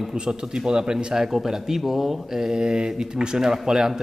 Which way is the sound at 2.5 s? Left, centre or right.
Centre.